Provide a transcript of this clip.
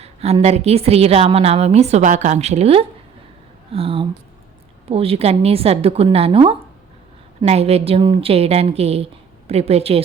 అందరికీ శ్రీరామనవమి శుభాకాంక్షలు. పూజకి అన్నీ సర్దుకున్నాను. నైవేద్యం చేయడానికి ప్రిపేర్.